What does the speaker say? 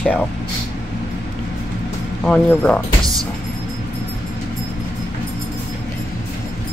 On your rocks.